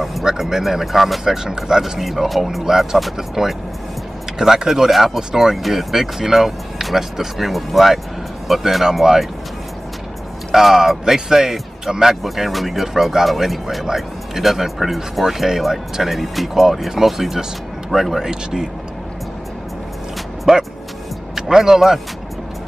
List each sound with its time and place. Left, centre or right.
0.2 s speech: centre
4.6 s speech: centre
10.5 s speech: centre
18.3 s speech: centre
20.5 s speech: centre